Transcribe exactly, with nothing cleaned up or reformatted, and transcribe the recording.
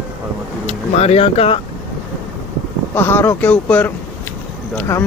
हमारे यहाँ का पहाड़ों के ऊपर हम।